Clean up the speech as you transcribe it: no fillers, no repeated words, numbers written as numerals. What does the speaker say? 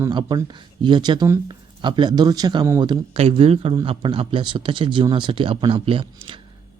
आपण याच्यातून आपल्या दररोजच्या कामामधून काही वेळ काढून आपण आपल्या स्वतःच्या जीवनासाठी, आपण आपल्या.